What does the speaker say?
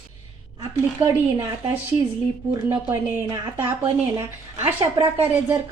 आपली कढी ना आता शिजली पूर्णपणे ना. आता आपण आहे ना अशा प्रकारे जर.